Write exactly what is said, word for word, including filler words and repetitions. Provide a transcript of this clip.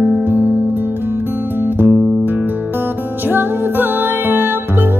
Trái vai em.